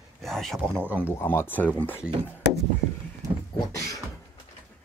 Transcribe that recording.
Ja, ich habe auch noch irgendwo Armacell rumfliegen. Gut.